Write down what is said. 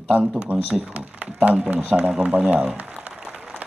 Tanto consejo, que tanto nos han acompañado.